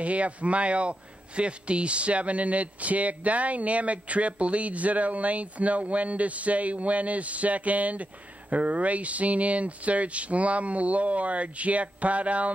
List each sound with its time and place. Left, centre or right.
0.0 s speech: right